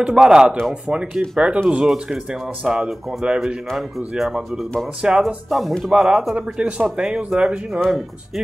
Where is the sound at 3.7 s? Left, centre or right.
Centre.